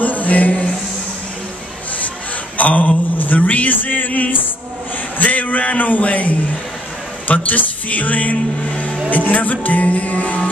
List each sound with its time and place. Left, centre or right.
0.0 s music: left
2.5 s a sound: left
3.3 s speech: left
7.2 s music: left
9.1 s speech: left